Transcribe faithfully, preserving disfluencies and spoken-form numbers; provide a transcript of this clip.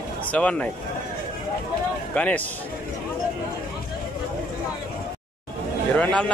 Seven nine. Ganesh. ఇరవై నాలుగు.